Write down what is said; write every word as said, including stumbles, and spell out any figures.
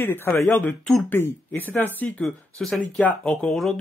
Des travailleurs de tout le pays. Et c'est ainsi que ce syndicat, encore aujourd'hui,